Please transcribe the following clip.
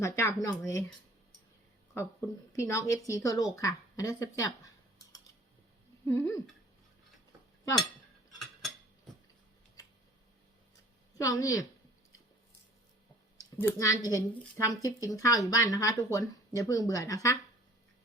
ข้าวเจ้าพี่น้องเอ้ย ขอบคุณพี่น้อง FC ทั่วโลกค่ะมาเด้อแซ่บๆ แซ่บ ช่วงนี้ หยุดงานจะเห็นทำคลิปกินข้าวอยู่บ้านนะคะ ทุกคนอย่าเพิ่งเบื่อนะคะ